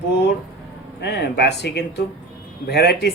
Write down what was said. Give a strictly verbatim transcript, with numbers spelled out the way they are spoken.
হ্যাঁ, বাঁশি কিন্তু ভ্যারাইটিস।